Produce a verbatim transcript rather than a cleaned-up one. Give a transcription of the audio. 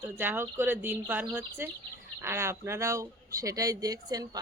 তো যা হোক করে দিন পার হচ্ছে, আর আপনারাও সেটাই দেখছেন।